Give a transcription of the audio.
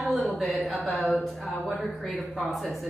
A little bit about what her creative process